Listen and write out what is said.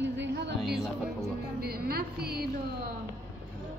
زي هذا Nah, ini lafaz Allah. ما في له.